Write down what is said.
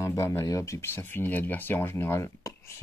Bam, allez hop, et puis ça finit l'adversaire en général.